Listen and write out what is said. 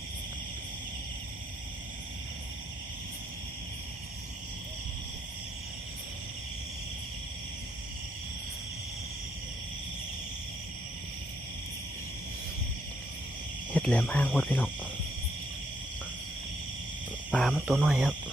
เฮ็ดแหลมห้างโพดพี่น้อง ปลามันตัวน้อยครับ